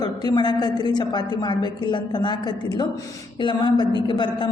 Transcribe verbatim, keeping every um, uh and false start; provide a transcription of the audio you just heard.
ರೊಟ್ಟಿ ಮಾಡಾಕತ್ತೀರಿ, ಚಪಾತಿ ಮಾಡಬೇಕಿಲ್ಲ ಅಂತ ಅನ್ನಕತ್ತಿದ್ಲು. ಇಲ್ಲಮ್ಮ, ಬದ್ನಿಕಾಯಿ ಭರ್ತಾ.